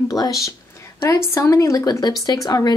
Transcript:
Blush. But I have so many liquid lipsticks already.